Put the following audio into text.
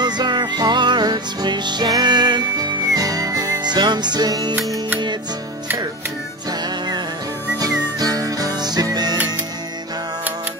Our hearts we shine. Some say it's turpentine. Sipping on.